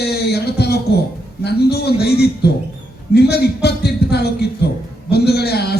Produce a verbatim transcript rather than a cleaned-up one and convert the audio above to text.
ಎರಡು ತಾಲೂಕು, ನಂದು ಒಂದು ಐದಿತ್ತು, ನಿಮ್ಮದು ಇಪ್ಪತ್ತೆಂಟು ತಾಲೂಕಿತ್ತು ಬಂಧುಗಳೇ. ಆ.